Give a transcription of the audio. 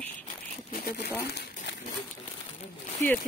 Şu şekilde bu da. Fiyatı.